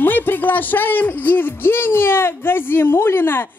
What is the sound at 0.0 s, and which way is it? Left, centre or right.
Speech, left.